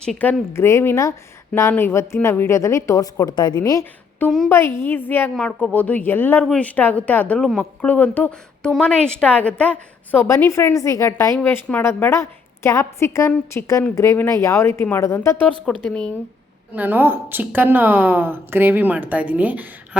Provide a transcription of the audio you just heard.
Chicken ಗ್ರೇವಿನ ನಾನು ಇವತ್ತಿನ ವಿಡಿಯೋದಲ್ಲಿ ತೋರಿಸ್ಕೊಡ್ತಾ ಇದ್ದೀನಿ. ತುಂಬ ಈಸಿಯಾಗಿ ಮಾಡ್ಕೋಬೋದು, ಎಲ್ಲರಿಗೂ ಇಷ್ಟ ಆಗುತ್ತೆ, ಅದರಲ್ಲೂ ಮಕ್ಳಿಗಂತೂ ತುಂಬಾ ಇಷ್ಟ ಆಗುತ್ತೆ. ಸೊ ಬನ್ನಿ ಫ್ರೆಂಡ್ಸ್, ಈಗ ಟೈಮ್ ವೇಸ್ಟ್ ಮಾಡೋದು ಬೇಡ, ಕ್ಯಾಪ್ಸಿಕನ್ ಚಿಕನ್ ಗ್ರೇವಿನ ಯಾವ ರೀತಿ ಮಾಡೋದು ಅಂತ ತೋರಿಸ್ಕೊಡ್ತೀನಿ. ನಾನು ಚಿಕನ್ ಗ್ರೇವಿ ಮಾಡ್ತಾಯಿದ್ದೀನಿ.